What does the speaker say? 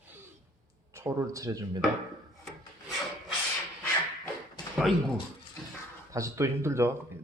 초를 칠해줍니다. 아이고, 다시 또 힘들죠.